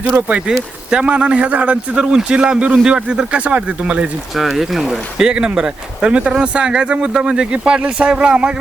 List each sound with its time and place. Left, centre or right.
0.3 s a man's voice: right
4.4 s a man's voice: centre